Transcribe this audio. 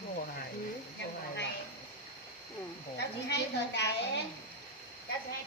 บ่ให้ ยังบ่ให้ เจ้าสิให้ตอนใด เจ้าสิให้